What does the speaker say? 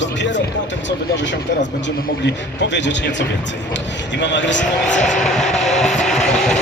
Dopiero po tym, co wydarzy się teraz, będziemy mogli powiedzieć nieco więcej. I mamy agresywną inicjatywę.